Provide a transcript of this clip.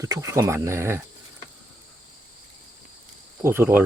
촉수가 많네. 꽃을.